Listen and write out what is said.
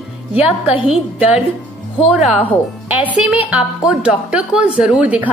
या कहीं दर्द हो रहा हो। ऐसे में आपको डॉक्टर को जरूर दिखा।